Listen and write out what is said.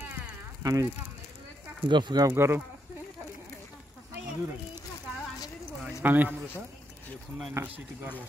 हामी गफ गफ गरौँ। अनि राम्रो छ यो खुल्ना युनिभर्सिटी गर्ल।